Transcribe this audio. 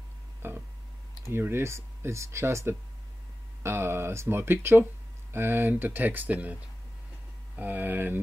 Here it is. It's just a small picture and the text in it. And